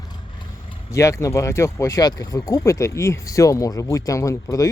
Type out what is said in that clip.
Як на багатьох площадках ви купите і все, може бути, там вони продають.